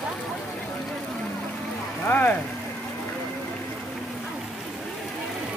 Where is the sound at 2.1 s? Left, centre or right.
Left.